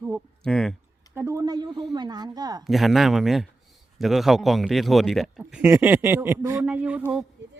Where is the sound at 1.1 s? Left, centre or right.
Centre.